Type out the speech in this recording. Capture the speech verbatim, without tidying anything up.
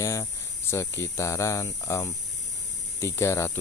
Sekitaran um, tiga ratus.